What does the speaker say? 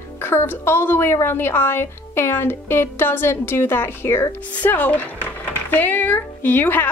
Curves all the way around the eye, and it doesn't do that here. So there you have